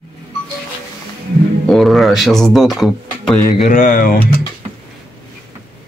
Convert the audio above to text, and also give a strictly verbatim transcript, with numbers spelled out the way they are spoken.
Ура, сейчас в дотку поиграю.